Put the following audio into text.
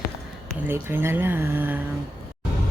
And later na lang.